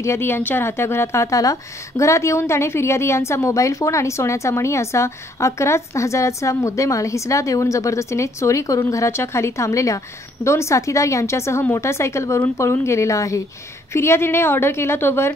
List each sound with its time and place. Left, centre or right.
0.0 s a woman's voice: left